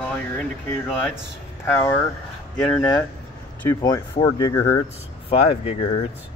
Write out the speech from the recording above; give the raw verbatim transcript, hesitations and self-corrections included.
All your indicator lights, power, internet, two point four gigahertz, five gigahertz.